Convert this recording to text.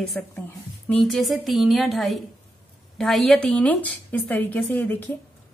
ले सकते हैं। नीचे से 3 या 2.5 या 3 इंच इस तरीके से, ये देखिए।